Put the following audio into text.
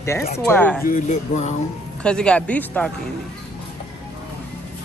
That's why. I told you it looked brown. Because it got beef stock in it.